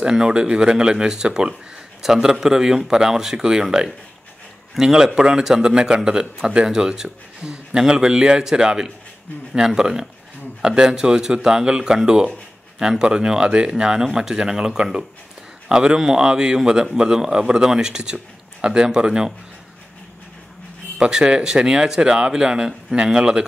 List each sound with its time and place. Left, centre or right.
0.0 s a man's voice: centre
21.0 s a man's voice: centre